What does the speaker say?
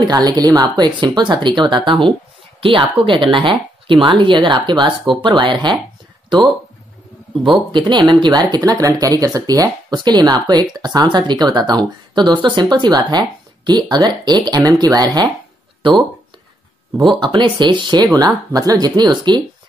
निकालने के लिए मैं आपको एक सिंपल सा तरीका बताता हूं कि आपको क्या करना है कि मान लीजिए अगर आपके पास कॉपर वायर है तो वो कितने mm की वायर कितना करंट कैरी कर सकती है, उसके लिए मैं आपको एक आसान सा तरीका बताता हूं। तो दोस्तों सिंपल सी बात है कि अगर 1 mm की वायर है तो वो अपने से 6 गुना, मतलब जितनी उसकी